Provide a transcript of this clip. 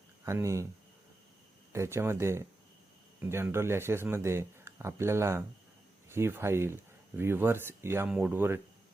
आणि त्याच्यामध्ये जनरल ॲक्सेसमध्ये आपल्याला ही फाईल व्ह्युअर्स या मोडवर.